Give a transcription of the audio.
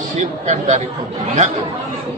Hasilkan dari pembinaan.